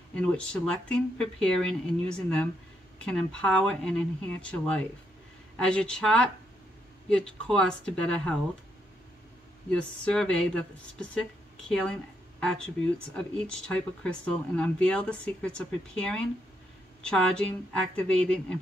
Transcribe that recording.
in which selecting, preparing, and using them can empower and enhance your life. As you chart your course to better health, you'll survey the specific healing attributes of each type of crystal and unveil the secrets of preparing, charging, activating, and